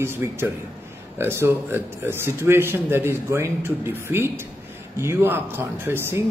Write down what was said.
Is victory. So a situation that is going to defeat, you are confessing.